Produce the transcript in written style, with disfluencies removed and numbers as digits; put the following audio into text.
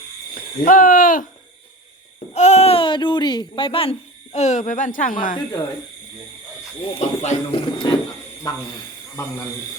เออ เออ ดูดิ ไปบ้าน เออ ไปบ้านช่างมา โอ้ บังไฟลง บังนั่น